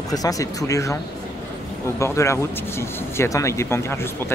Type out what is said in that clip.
Oppressant, c'est tous les gens au bord de la route qui attendent avec des pancartes juste pour.